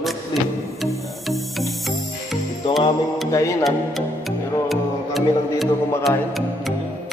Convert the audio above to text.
Ito ang aming kainan, pero kami lang dito kumakain.